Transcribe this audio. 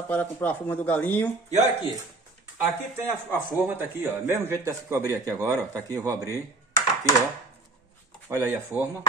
Para comprar a forma do galinho. E olha aqui. Aqui tem a forma, tá aqui, ó. Mesmo jeito dessa que eu abri aqui agora, ó. Tá aqui, eu vou abrir. Aqui, ó. Olha aí a forma.